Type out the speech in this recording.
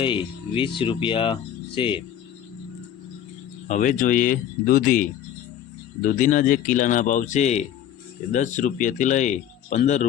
20 રૂપિયા છે. હવે જોઈએ દૂધી. દૂધીના જે કિલ્લાના ભાવ છે તે 10 રૂપિયાથી લઈ 15.